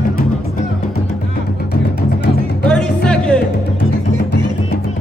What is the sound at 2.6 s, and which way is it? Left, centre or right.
Music, centre.